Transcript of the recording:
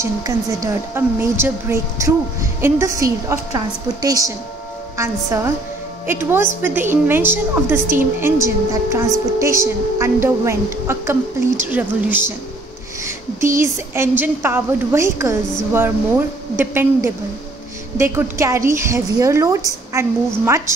Considered a major breakthrough in the field of transportation? Answer. It was with the invention of the steam engine that transportation underwent a complete revolution. These engine-powered vehicles were more dependable. They could carry heavier loads and move much